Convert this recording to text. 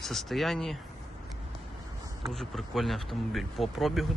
Состоянии. Дуже прикольний автомобіль. По пробігу.